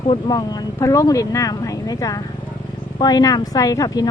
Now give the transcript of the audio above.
ขุดหม่องเพิ่นลงเล่นน้ำให้ไหมจ้า ปล่อยน้ำใส่ค่ะพี่น้อง